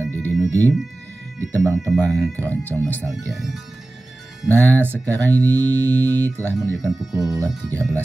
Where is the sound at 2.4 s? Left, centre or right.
Left.